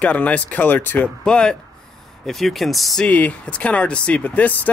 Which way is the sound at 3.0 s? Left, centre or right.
Centre.